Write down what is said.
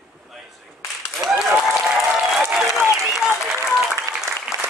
Amazing.